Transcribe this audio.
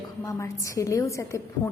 আমার ছেলেও যাতে।